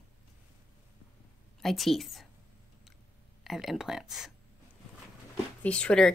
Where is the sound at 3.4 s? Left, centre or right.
Centre.